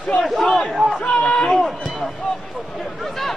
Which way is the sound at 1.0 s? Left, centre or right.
Left.